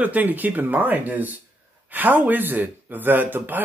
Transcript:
Another thing to keep in mind is, how is it that the Bible